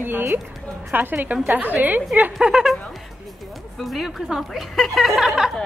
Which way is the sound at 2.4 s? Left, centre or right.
Centre.